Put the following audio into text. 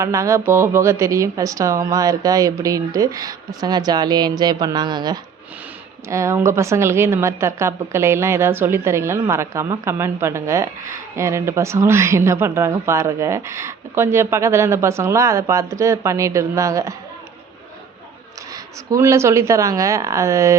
பண்ணாங்க. போக போக தெரியும் கஷ்டமாக இருக்கா எப்படின்ட்டு. பசங்க ஜாலியாக என்ஜாய் பண்ணாங்கங்க. உங்கள் பசங்களுக்கு இந்த மாதிரி தற்காப்பு கலையெல்லாம் ஏதாவது சொல்லித் தரீங்களான்னு மறக்காமல் கமெண்ட் பண்ணுங்கள். என் ரெண்டு பசங்களும் என்ன பண்ணுறாங்க பாருங்கள். கொஞ்சம் பக்கத்தில் இருந்த பசங்களும் அதை பார்த்துட்டு பண்ணிகிட்டு இருந்தாங்க. ஸ்கூலில் சொல்லித்தராங்க அது.